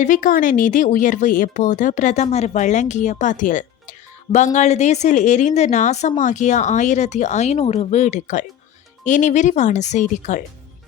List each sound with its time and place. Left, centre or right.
0.0 s a woman's voice: left